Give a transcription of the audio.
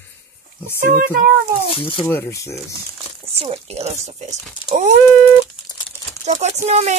Let's see what the letter says. Let's see what the other stuff is. Oh, chocolate snowman.